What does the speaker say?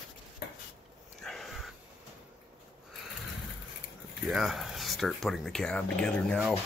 Yeah, start putting the cab together now.